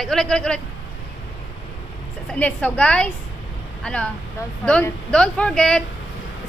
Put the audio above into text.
Ulit, ulit, ulit. So guys, ano, Don't forget. Don't forget.